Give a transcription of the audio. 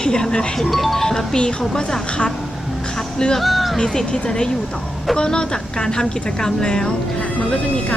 รียนอะไรอย่างเงี้ยแล้วปีเขาก็จะคัดเลือกนิสิตที่จะได้อยู่ต่อ ก็นอกจากการทำกิจกรรมแล้ว มันก็จะมีการ